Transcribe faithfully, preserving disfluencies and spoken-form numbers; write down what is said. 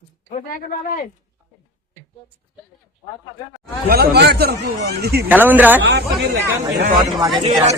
ఎలా ఉందిరా?